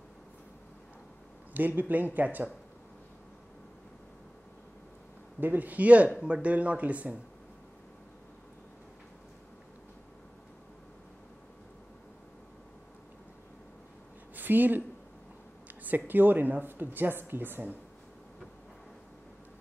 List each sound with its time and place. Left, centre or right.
1.5 s speech: right
5.4 s speech: right
14.3 s a sound: right
15.8 s speech: right